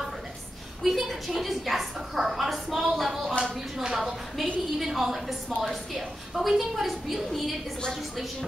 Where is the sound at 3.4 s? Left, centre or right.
Right.